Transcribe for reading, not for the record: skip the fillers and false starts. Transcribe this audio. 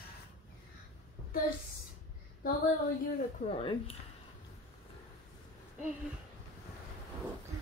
The little unicorn.